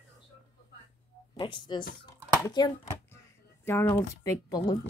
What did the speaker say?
Next is Mickey and Donald's Big Bold.